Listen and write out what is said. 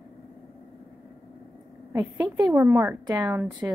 I think they were marked down to